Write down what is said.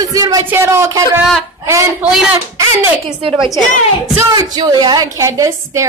Is new to my channel, Kendra and Helena and Nick is new to my channel. Yay! So are Julia and Candace. They're